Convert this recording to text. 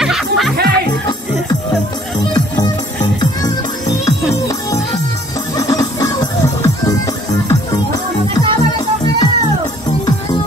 Hey!